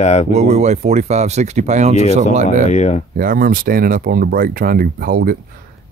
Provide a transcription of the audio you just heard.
What we weigh, 45, 60 pounds or something like that? Yeah. Yeah, I remember standing up on the brake trying to hold it.